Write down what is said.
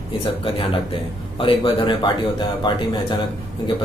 इन सब का ध्यान रखते हैं। और एक बार घर में पार्टी होता है, पार्टी में अचानक उनके।